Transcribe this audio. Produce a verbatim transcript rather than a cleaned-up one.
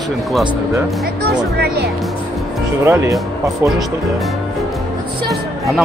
Машин классных, да? Это тоже «Шевроле». «Шевроле». Похоже, что да. Тут все «Шевроле». Она.